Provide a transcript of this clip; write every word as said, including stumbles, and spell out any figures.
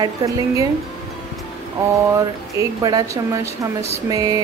Add कर लेंगे और एक बड़ा चम्मच हम इसमें।